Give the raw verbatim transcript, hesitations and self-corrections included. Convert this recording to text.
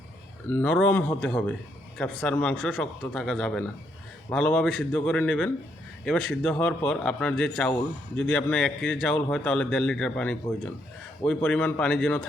নরম হতে হবে, ক্যাপসার মাংস শক্ত থাকা যাবে না। ভালোভাবে সিদ্ধ করে নেবেন। এবার সিদ্ধ হওয়ার পর আপনার যে চাউল, যদি আপনার এক কেজি চাউল হয় তাহলে দেড় লিটার পানি প্রয়োজন। ওই পরিমাণ পানি যেন।